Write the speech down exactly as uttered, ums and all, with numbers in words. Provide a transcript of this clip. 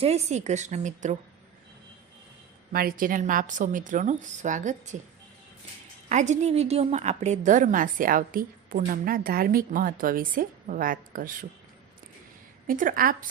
જય શ્રી કૃષ્ણ મિત્રો, મારી ચેનલમાં આપ સૌ મિત્રોનું સ્વાગત છે. આજની વિડીયોમાં આપણે દર માસે આવતી પૂનમના ધાર્મિક મહત્ત્વ વિશે વાત કરશું. મિત્રો, આપ.